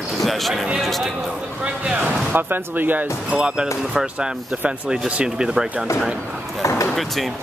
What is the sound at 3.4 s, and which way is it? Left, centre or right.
Speech, centre.